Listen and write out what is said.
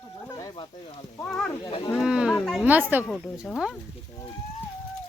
મસ્ત ફોટો છે હો.